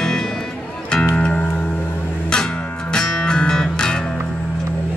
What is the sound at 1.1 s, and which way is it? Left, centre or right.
Music, left.